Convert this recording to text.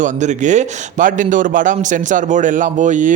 வந்திருக்கு. பட் இந்த ஒரு படம் சென்சார் போர்டு எல்லாம் போய்